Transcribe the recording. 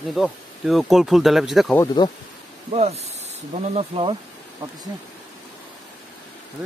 Etu kol phul dala piche te khabo etu toh. Bas, banana flower pakise.